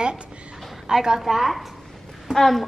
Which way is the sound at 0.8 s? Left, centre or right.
Centre.